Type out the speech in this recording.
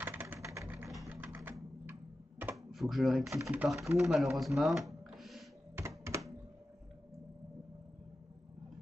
Il faut que je le rectifie partout, malheureusement.